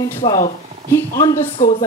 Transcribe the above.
12, he underscores.